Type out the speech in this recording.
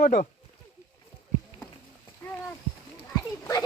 Photo.